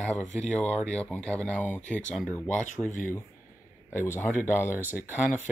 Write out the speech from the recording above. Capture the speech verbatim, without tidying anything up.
I have a video already up on Kevin nine one one Kicks under watch review. It was a hundred dollars. It kind of